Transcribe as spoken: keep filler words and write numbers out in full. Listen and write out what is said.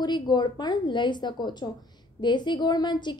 ગોળ પણ લઈ શકો છો. દેશી ગોળમાં.